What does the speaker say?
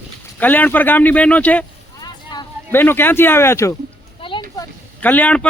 કલ્યાણપર ગામની બહેનો છે. બહેનો, ક્યાંથી આવ્યા છો? કલ્યાણપર.